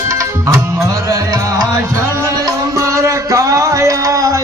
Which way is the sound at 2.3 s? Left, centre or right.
Right.